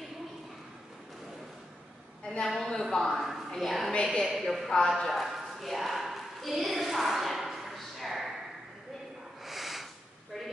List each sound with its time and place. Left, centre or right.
2.2 s a woman's voice: centre
4.0 s a woman's voice: centre
4.3 s a woman's voice: centre
4.8 s a sound: centre
9.4 s snort: centre